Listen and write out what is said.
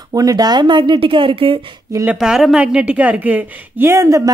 ஒன்று டயமேக்னெட்டிக்காக இருக்குது, இல்லை பேராமேக்னெட்டிக்காக இருக்குது. ஏன் அந்த